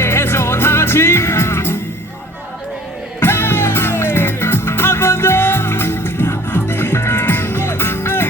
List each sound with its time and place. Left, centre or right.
0.0 s music: left
3.2 s music: left